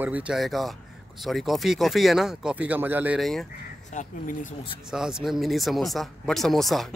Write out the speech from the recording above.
भी चाय का, सॉरी कॉफ़ी है ना, कॉफ़ी का मज़ा ले रही हैं। साथ में मिनी समोसा, साथ में mini samosa, but samosa.